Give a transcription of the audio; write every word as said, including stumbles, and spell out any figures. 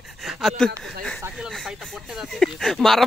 ಅತ್ತು ಮರ.